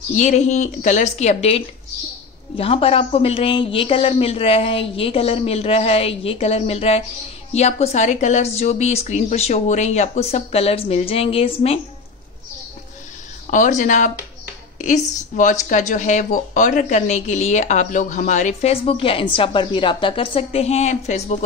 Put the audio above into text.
ये रही कलर्स की अपडेट। यहाँ पर आपको मिल रहे हैं, ये कलर मिल रहा है, ये कलर मिल रहा है, ये कलर मिल रहा है। ये आपको सारे कलर्स जो भी स्क्रीन पर शो हो रहे हैं, ये आपको सब कलर्स मिल जाएंगे इसमें। और जनाब इस वॉच का जो है वो ऑर्डर करने के लिए आप लोग हमारे फेसबुक या इंस्टा पर भी राब्ता कर सकते हैं। फेसबुक।